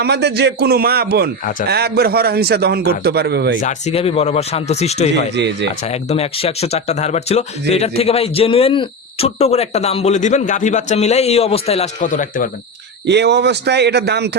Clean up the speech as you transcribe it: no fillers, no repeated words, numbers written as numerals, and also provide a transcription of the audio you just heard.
আমাদের যে কোনো মা বোন একবার হরহিংসা দহন করতে পারবে ভাই। জার্সি গাভি বরাবর শান্তশিষ্টই হয়। জি। আচ্ছা, একদম 100 104টা ধারবার ছিল। তো এটার থেকে ভাই জেনুইন ছোট্ট করে একটা দাম বলে দিবেন, গাভী বাচ্চা মিলাই এই অবস্থায় লাস্ট কত রাখতে পারবেন? এই অবস্থায় এটা দাম।